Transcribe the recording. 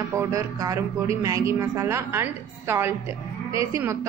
Powder, కారం పొడి, Maggi masala and salt వేసి మొత్తం.